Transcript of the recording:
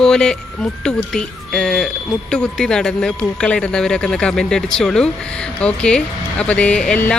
പോലെ മുട്ടുകുത്തി നടന്ന് പൂക്കളിടുന്നവരൊക്കെ ഒന്ന് കമന്റ് അടിച്ചോളൂ. ഓക്കെ, അപ്പോൾ ദേ എല്ലാ